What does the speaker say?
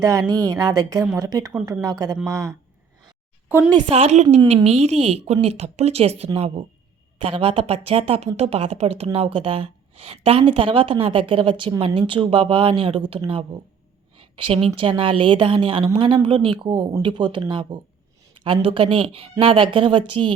అని నా దగ్గర మొరపెట్టుకుంటున్నావు కదమ్మా. కొన్నిసార్లు నిన్ను మీరి కొన్ని తప్పులు చేస్తున్నావు. తర్వాత పశ్చాత్తాపంతో బాధపడుతున్నావు కదా. దాని తర్వాత నా దగ్గర వచ్చి మన్నించు బాబా అని అడుగుతున్నావు. క్షమించానా లేదా అని అనుమానంలో నీకు ఉండిపోతున్నావు. అందుకనే నా దగ్గర వచ్చి.